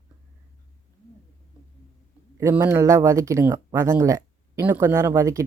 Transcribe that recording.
இது மாதிரி நல்லா வதக்கிடுங்க. வதங்கலை, இன்னும் கொஞ்ச நேரம் வதக்கிட்டு.